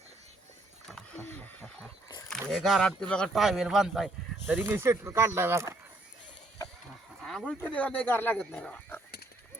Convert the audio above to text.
हे गारात ते बघा, टावेल बांधताय तरी मी सेटर काढलाय बघा. आंघोळ केली का लय गार लागत नाही बघा.